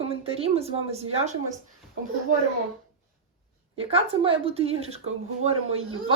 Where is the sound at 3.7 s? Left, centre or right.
Right.